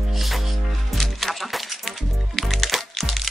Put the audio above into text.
Sarap siya.